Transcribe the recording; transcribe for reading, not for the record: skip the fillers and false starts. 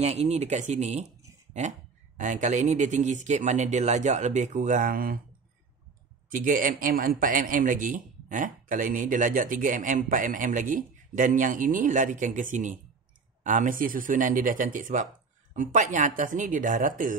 Yang ini dekat sini, kalau ini dia tinggi sikit, mana dia lajak lebih kurang 3 mm, 4 mm lagi. Kalau ini dia lajak 3 mm, 4 mm lagi. Dan yang ini larikan ke sini. Mesti susunan dia dah cantik sebab empat yang atas ni dia dah rata.